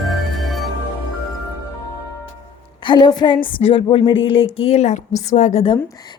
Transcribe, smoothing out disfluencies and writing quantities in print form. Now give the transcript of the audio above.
Hello friends, Jewel Paul മീഡിയയിലേക്ക് എല്ലാവർക്കും സ്വാഗതം.